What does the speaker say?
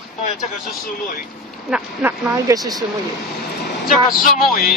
对，这个是虱目鱼。哪一个是虱目鱼？这个虱目鱼。